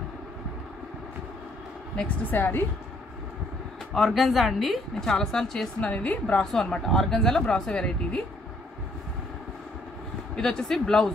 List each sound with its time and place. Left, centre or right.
2.2 s a woman's voice: left
3.9 s speech: centre
5.8 s speech: centre
10.3 s speech: centre